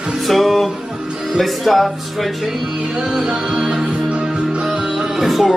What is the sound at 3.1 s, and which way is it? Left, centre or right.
Music, centre.